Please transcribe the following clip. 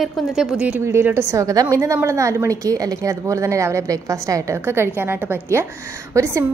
ഇന്നത്തെ പുതിയൊരു വീഡിയോയിലോട്ട് സ്വാഗതം. ഇന്ന് നമ്മൾ 4 മണിക്ക് അല്ലെങ്കിൽ അതുപോലെ തന്നെ രാവിലെ ബ്രേക്ക്ഫാസ്റ്റ് ആയിട്ട് ഒക്കെ കഴിക്കാനായിട്ട് പറ്റിയ ഒരു